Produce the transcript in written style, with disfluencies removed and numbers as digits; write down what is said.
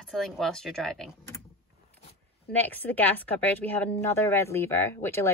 Datalink whilst you're driving. Next to the gas cupboard, we have another red lever, which allows